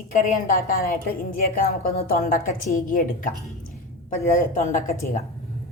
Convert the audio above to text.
കറി ഉണ്ടാക്കാനായിട്ട് ഇഞ്ചിയൊക്കെ നമുക്കൊന്ന് തൊണ്ടൊക്കെ ചീകിയെടുക്കാം. അപ്പോൾ ഇത് തൊണ്ടൊക്കെ ചീകാം.